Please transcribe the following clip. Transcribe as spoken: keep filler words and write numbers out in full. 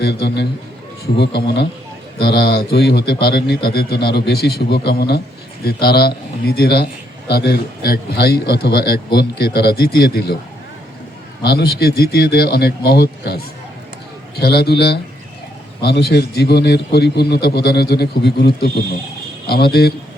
জন্য শুভকামনা। যারা জয়ী হতে পারেননি তাদের জন্য আরো বেশি শুভকামনা যে তারা নিজেরা তাদের এক ভাই অথবা এক বোনকে তারা জিতিয়ে দিল। মানুষকে জিতিয়ে দেওয়া অনেক মহৎ কাজ। খেলাধুলা মানুষের জীবনের পরিপূর্ণতা প্রদানের জন্য খুবই গুরুত্বপূর্ণ। আমাদের।